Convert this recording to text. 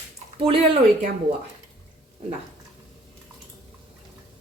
പുളിവെള്ളം ഒഴിക്കാൻ പോവാ. എന്താ?